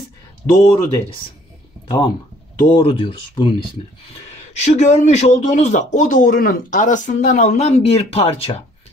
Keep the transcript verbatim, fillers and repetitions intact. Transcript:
Doğru deriz. Tamam mı? Doğru diyoruz bunun ismini. Şu görmüş olduğunuzda o doğrunun arasından alınan bir parça.